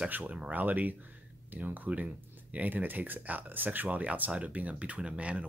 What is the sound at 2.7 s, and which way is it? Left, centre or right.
Speech, right.